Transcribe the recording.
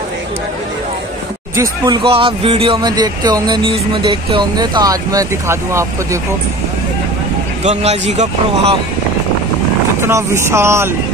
जिस पुल को आप वीडियो में देखते होंगे, न्यूज़ में देखते होंगे, तो आज मैं दिखा दूं आपको। देखो गंगा जी का प्रभाव कितना विशाल।